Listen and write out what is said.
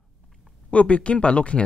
We'll begin by looking at